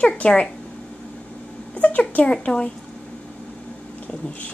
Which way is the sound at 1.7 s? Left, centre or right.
Left.